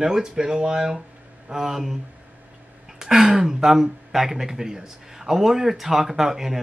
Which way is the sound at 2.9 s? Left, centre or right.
Centre.